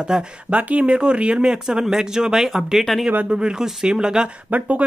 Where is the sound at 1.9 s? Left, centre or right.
Right.